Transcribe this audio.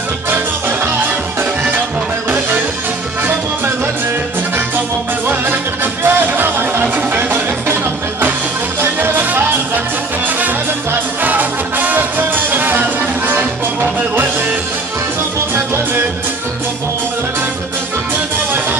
Saquen a bailar. Cómo me duele, cómo me duele, cómo me duele que te empiecen a bailar, que te empiecen a apretar, que te lleven para el rancho, que te lleven para el rancho, que te empiecen a besar. Cómo me duele, cómo me duele, cómo me duele que te saquen a bailar.